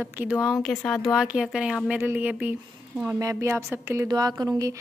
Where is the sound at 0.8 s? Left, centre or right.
Centre.